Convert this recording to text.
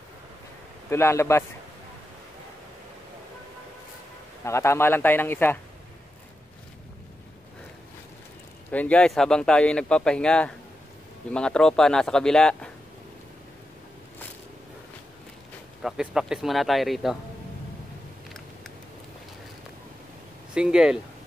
Ito lang ang labas. Nakatama lang tayo ng isa. So yun guys, habang tayo ay nagpapahinga, yung mga tropa nasa kabila. Practice practice muna tayo rito. Single.